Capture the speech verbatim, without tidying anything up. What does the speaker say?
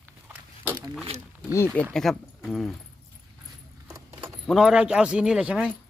สองพันยี่สิบเอ็ด ยี่สิบเอ็ดนะครับ อืม มันเราจะเอาสีนี้เลยใช่ไหม